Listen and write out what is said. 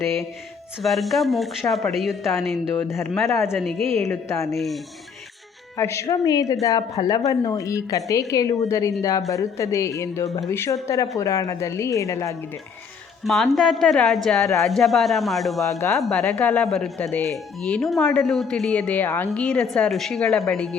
ಸ್ವರ್ಗ ಮೋಕ್ಷ ಪಡೆಯುತ್ತಾನೆಂದು ಧರ್ಮರಾಜನಿಗೆ ಹೇಳುತ್ತಾನೆ. ಅಶ್ವಮೇಧದ ಫಲವನ್ನು ಈ ಕತೆ ಕೇಳುವುದರಿಂದ ಬರುತ್ತದೆ ಎಂದು ಭವಿಷ್ಯೋತ್ತರ ಪುರಾಣದಲ್ಲಿ ಹೇಳಲಾಗಿದೆ. ಮಾಂಧಾತ ರಾಜ ರಾಜ್ಯಭಾರ ಮಾಡುವಾಗ ಬರಗಾಲ ಬರುತ್ತದೆ. ಏನು ಮಾಡಲು ತಿಳಿಯದೆ ಆಂಗೀರಸ ಋಷಿಗಳ ಬಳಿಗೆ.